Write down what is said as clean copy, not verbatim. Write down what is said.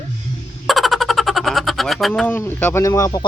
Ha? Way pa mong, ikaw pa ni mga.